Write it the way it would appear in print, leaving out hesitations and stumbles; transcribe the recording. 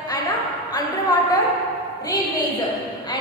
And underwater railways.